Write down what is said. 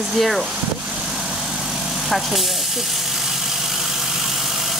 0, touching the 6.